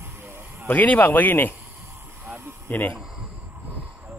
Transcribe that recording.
Begini, Bang, begini. Ini.